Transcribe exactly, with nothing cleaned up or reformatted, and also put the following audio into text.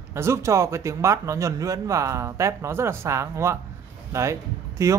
Nó giúp cho cái tiếng bass nó nhuần nhuyễn và tép nó rất là sáng, đúng không ạ? Đấy, thì hôm